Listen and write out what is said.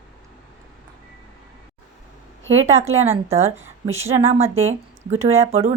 हे टाकल्यानंतर मिश्रणामध्ये गुठळ्या पडू.